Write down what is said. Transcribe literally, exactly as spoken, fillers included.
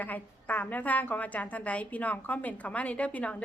ให้ตามแนวทางของอาจารย์ท่านใดพี่น้องคอมเมนต์เข้ามาในเด้อพี่น้อง